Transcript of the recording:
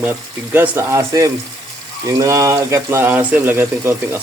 Matigas na asim. Yung nangangagat na asim, lagyan natin konting.